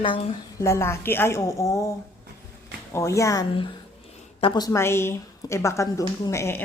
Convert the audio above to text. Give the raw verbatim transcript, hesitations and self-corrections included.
Ng lalaki. Ay, oo. O, yan. Tapos may ebakan doon kung na.